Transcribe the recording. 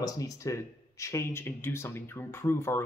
Us needs to change and do something to improve our